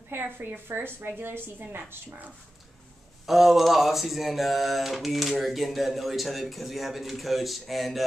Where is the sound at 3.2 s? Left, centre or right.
Centre.